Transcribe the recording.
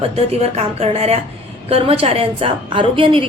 पद्धतीवर काम करणाऱ्या कर्मचाऱ्यांचा आरोग्य निरीक्षण.